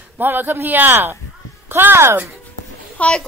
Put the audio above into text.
Mama, come here. Come. Hi.